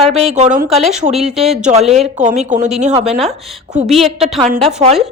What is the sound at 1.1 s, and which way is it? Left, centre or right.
Speech, centre.